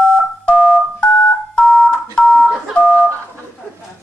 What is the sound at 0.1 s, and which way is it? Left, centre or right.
Telephone dialing, centre.